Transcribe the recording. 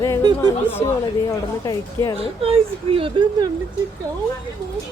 വേഗം വാങ്ങിച്ചു. വളരെ അവിടെ നിന്ന് കഴിക്കുകയാണ്. ഐസ്ക്രീം.